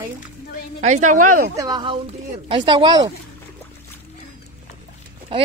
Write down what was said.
Ahí está aguado. Te vas a hundir. Ahí está aguado.